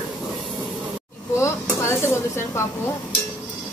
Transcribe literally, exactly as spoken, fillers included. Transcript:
இப்போது பதத்துக்கு வந்துருச்சான்னு பார்ப்போம்.